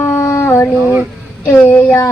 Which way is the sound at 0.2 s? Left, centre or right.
Left.